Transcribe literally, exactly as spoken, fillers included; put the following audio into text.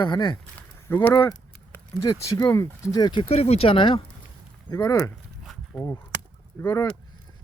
하네. 요거를 이제 지금 이제 이렇게 끓이고 있잖아요. 이거를 오, 이거를.